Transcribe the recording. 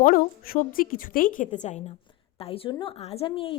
বড় সবজি কিছুতেই খেতে চায় না, তাই জন্য আজ আমি এই